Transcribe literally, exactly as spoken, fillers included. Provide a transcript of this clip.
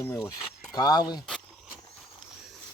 Ми ось кави.